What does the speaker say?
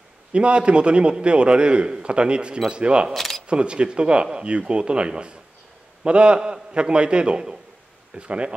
今手元に持っておられる方につきましては、そのチケットが有効となります。まだ100枚程度ですかね。